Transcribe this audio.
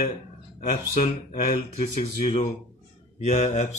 Epson L360 या।